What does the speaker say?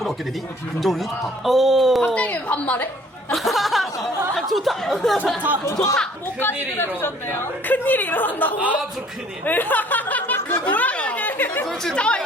얻게 되니 김정은이 좋다. 오. 갑자기 왜 반말해? 좋다. 좋다. 좋다. 목까지 그려주셨네요. 큰일이 일어난다고? 아주 큰일. 뭐야 이게? 잠깐만.